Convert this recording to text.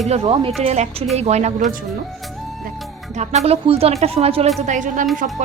এগুলো র material actually এই গয়নাগুলোর জন্য। দেখ, ঢাকনাগুলো খুলতে অনেকটা সময় চলে যেত, তাই জন্য আমি সব।